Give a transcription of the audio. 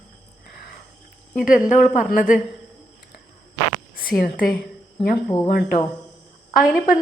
എന്നിട്ട് എന്താ അവൾ പറഞ്ഞത്? സീനത്തെ, ഞാൻ പോവാണ് കേട്ടോ. അതിനിപ്പോൾ.